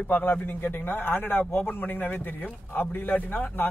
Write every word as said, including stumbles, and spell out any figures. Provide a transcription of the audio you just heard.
பார்க்கலாம் அப்படின்னு நீங்க கேட்டீங்கன்னா Android app open பண்ணீங்கன்னாவே தெரியும். அப்படி இல்லாட்டினா நான்.